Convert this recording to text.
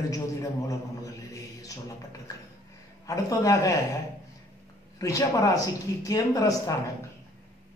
ஜோதிட மூல நூல்களிலே சொல்லப்பட்டிருக்கிறது. அடுத்ததாக ரிஷபராசிக்கு கேந்திரஸ்தானங்கள்.